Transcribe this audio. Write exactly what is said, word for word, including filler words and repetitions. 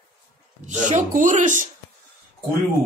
Що куриш? Курю.